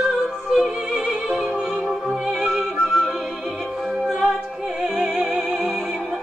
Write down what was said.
Singing gaily that came.